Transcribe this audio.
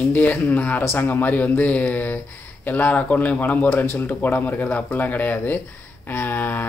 Indian அரசாங்கம் மாதிரி வந்து எல்லார் அக்கௌண்ட்லேயும் பணம் போடுறேன்னு சொல்லிட்டு போடாமல் இருக்கிறது அப்படிலாம் கிடையாது.